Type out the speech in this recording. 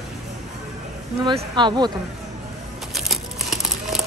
Ну, а, вот он.